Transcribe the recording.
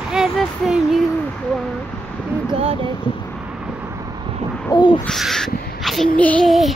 Everything you want, you got it. Oh, I think they're here.